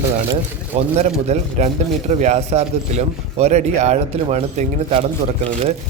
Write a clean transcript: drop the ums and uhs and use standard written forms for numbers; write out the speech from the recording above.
1.5 മുതൽ 2 മീറ്റർ വ്യാസാർദ്ധത്തിലും 1 അടി ആഴത്തിലുമാണ് തെങ്ങിന് തടം തുറക്കുന്നത്.